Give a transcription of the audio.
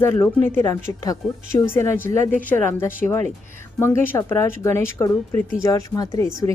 लोकनेते रामशेठ ठाकूर, शिवसेना जिल्हाध्यक्ष रामदास शेवाळे, मंगेश अपराज, गणेश कडू, प्रीती जॉर्ज म्हात्रे, सुरेखा.